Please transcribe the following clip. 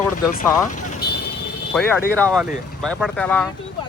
కూడా తెలుసా, పోయి అడిగి రావాలి. భయపడితే ఎలా?